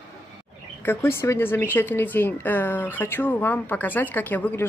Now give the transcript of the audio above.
Какой сегодня замечательный день. Хочу вам показать, как я выгляжу.